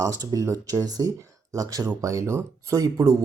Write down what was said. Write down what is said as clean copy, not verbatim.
Last bill వచ్చేసి 1,00,000 రూపాయలు. So ఇప్పుడు.